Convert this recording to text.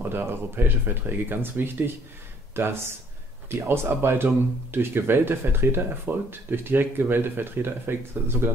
Oder europäische Verträge ganz wichtig, dass die Ausarbeitung durch gewählte Vertreter erfolgt, durch direkt gewählte Vertreter erfolgt, sogenannte.